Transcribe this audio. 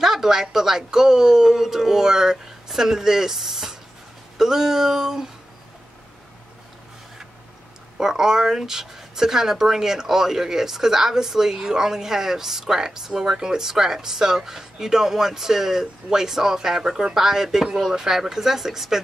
Not black, but like gold or some of this blue or orange to kind of bring in all your gifts, because obviously you only have scraps. We're working with scraps, so you don't want to waste all fabric or buy a big roll of fabric because that's expensive.